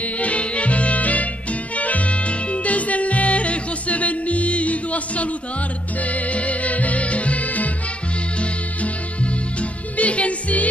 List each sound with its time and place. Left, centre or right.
0.0 s music: left
8.4 s music: left